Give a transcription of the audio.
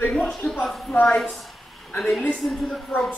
They watched the butterflies and they listened to the frogs.